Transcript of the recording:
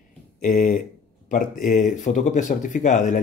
Fotocopia certificada de la